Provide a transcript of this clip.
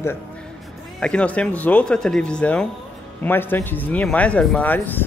Aqui nós temos outra televisão, uma estantezinha, mais armários.